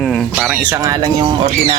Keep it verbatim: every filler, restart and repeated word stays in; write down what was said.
Parang isa nga lang yung ordinary.